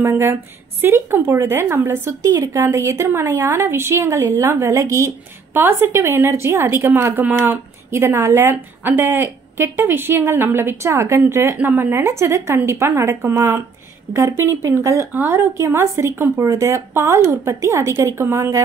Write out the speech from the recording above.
ஆமாங்க, சிரிக்கும் பொழுது நம்மளை சுத்தி இருக்க அந்த எதிர்மறையான விஷயங்கள் எல்லாம் விலகி பாசிட்டிவ் எனர்ஜி அதிகமாகுமா. இதனால அந்த கெட்ட விஷயங்கள் நம்மளை விட்டு அகன்று நம்ம நினைச்சது கண்டிப்பா நடக்குமா. கர்ப்பிணி பெண்கள் ஆரோக்கியமா சிரிக்கும் பொழுது பால் உற்பத்தி அதிகரிக்குமாங்க.